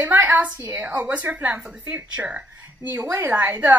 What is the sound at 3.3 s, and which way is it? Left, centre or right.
Speech, right.